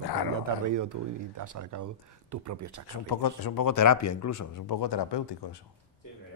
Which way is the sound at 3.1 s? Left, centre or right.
Left.